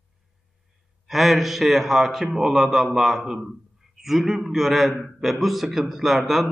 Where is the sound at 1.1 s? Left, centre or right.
Centre.